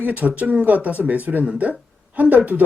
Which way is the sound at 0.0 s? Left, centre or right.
Right.